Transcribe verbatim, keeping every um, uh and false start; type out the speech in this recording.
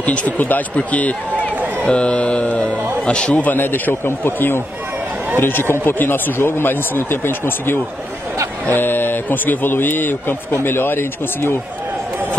De dificuldade porque uh, a chuva, né, deixou o campo um pouquinho, prejudicou um pouquinho nosso jogo, mas no segundo tempo a gente conseguiu, é, conseguiu evoluir, o campo ficou melhor e a gente conseguiu.